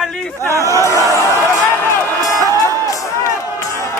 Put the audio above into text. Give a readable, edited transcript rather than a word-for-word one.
Lista.